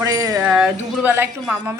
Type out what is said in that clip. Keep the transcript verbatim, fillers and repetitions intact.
তারপরে দুপুরবেলা একটু মামা।